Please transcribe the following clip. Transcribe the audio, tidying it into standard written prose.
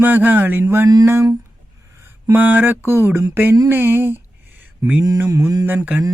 மகாலின் வண்ணம் மாறக்கூடும் பெண்ணே, மின்னும் முந்தன் கண்.